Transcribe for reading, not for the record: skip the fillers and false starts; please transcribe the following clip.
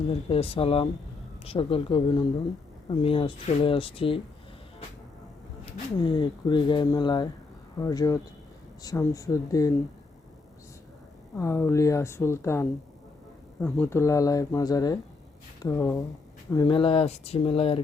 আপনাদেরকে সালাম, সকলকে অভিনন্দন। আমি আজ চলে আসছি কুড়িগাঁও মেলায় হযরত শামসুদ্দিন আউলিয়া সুলতান রহমতুল্লাহ আলাইহির মাজারে। তো আমি মেলায় আসছি, মেলায় আর।